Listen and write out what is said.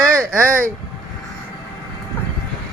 এই।